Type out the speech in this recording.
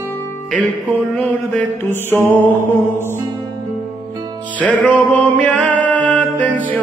El color de tus ojos se robó mi atención.